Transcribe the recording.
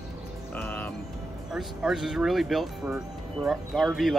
Ours is really built for the RV.